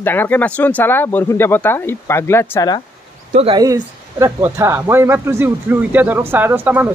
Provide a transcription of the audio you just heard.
ডাঙৰকৈ মাতচোন চালা, বৰষুণ দেৱতা, এই পাগলা চালা। তো গাইজ, এটা কথা, মই এইমাত্ৰ যি উঠিলো, এতিয়া ধৰক 10:30মান।